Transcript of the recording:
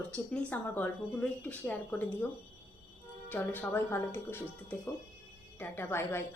করছি, প্লিজ আমার গল্পগুলো একটু শেয়ার করে দিও। চলো সবাই ভালো থেকো, সুস্থ থেকো, tata, bye bye.